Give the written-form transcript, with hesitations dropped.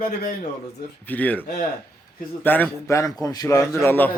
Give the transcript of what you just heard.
Beni Bey'in oğludur. Biliyorum. He, Kızıltaş'ın. Benim komşularımdır. Allah.